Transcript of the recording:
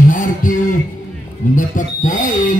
Hardi mendapat poin.